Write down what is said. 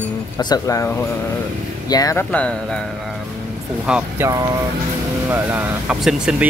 Thật sự là giá rất là phù hợp cho gọi là học sinh sinh viên.